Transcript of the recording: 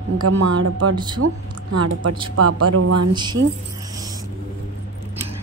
ఇంకా మా ఆడపడుచు పాప రువాన్షి.